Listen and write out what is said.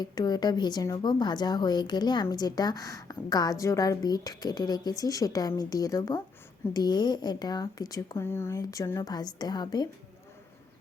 একটু এটা ভেজে নেবো। ভাজা হয়ে গেলে আমি যেটা গাজর আর বিট কেটে রেখেছি সেটা আমি দিয়ে দেবো। দিয়ে এটা কিছুক্ষণের জন্য ভাজতে হবে।